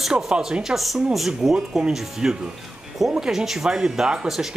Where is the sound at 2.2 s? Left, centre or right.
Centre.